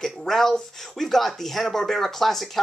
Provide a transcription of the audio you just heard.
Ralph. We've got the Hanna-Barbera Classic